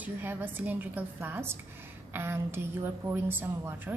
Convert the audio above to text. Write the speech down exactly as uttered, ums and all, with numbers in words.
You have a cylindrical flask and you are pouring some water.